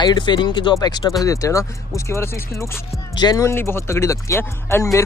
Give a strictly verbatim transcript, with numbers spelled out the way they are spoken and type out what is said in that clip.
Side fairing के जो आप एक्स्ट्रा पैसे देते हो ना, उसकी वजह से इसकी लुक्स जेन्युइनली बहुत तगड़ी लगती है। एंड मेरे।